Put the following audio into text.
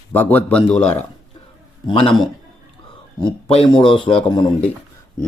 భగవద్బంధువులారా, మనము 33వ శ్లోకము నుండి.